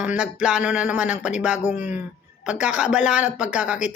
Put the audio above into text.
Nagplano na naman ng panibagong pagkakaabalahan at pagkakakita.